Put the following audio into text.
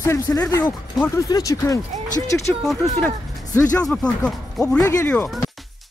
Elbiseleri de yok. Parkın üstüne çıkın. Çık çık çık parkın üstüne. Sığacağız mı parka? O buraya geliyor.